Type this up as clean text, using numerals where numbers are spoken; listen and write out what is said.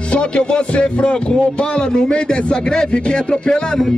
Só que eu vou ser franco, um Opala no meio dessa greve que atropelar não.